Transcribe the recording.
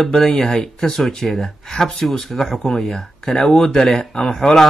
Badan yahay ka soo jeeda, xabsiguu iskaga xukumayaa. Kan awoodda leh ama xoolaha.